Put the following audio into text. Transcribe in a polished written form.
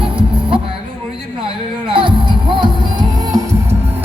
ถ่ายรูปยิ้มหน่อยเร็วๆหน่อย พูดสิพูดสิ